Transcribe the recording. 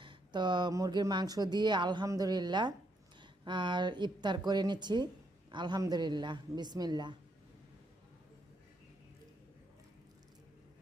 তো মুরগির মাংস দিয়ে আলহামদুলিল্লাহ আর ইফতার করে নিচ্ছি। আলহামদুলিল্লাহ, বিসমিল্লাহ।